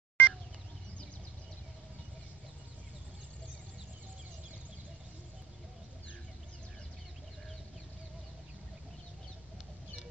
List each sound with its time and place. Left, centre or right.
0.2 s fowl: left